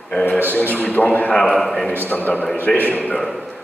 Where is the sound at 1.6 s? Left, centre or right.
Centre.